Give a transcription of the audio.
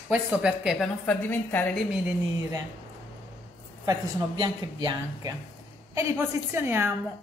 Questo perché? Per non far diventare le mele nere. Infatti sono bianche bianche. E li posizioniamo.